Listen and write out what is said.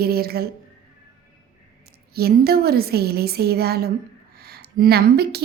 எந்த ஒரு செயலை செய்தாலும் நம்பிக்கை.